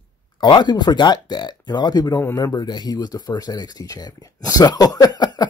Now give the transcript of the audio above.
A lot of people forgot that, and a lot of people don't remember that he was the first NXT champion. So.